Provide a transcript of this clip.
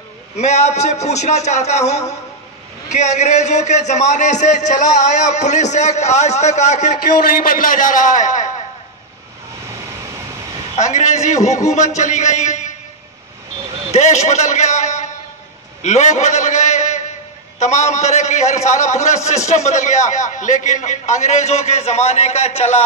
मैं आपसे पूछना चाहता हूं कि अंग्रेजों के जमाने से चला आया पुलिस एक्ट आज तक आखिर क्यों नहीं बदला जा रहा है? अंग्रेजी हुकूमत चली गई, देश बदल गया, लोग बदल गए, तमाम तरह की हर सारा पूरा सिस्टम बदल गया, लेकिन अंग्रेजों के जमाने का चला।